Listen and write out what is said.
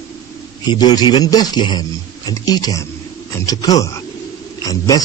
He built even Bethlehem, and Etam, and Tekoa, and Beth.